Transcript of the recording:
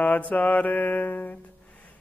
Nazaret.